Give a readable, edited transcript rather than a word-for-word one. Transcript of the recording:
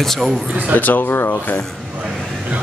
It's over. It's over? Okay.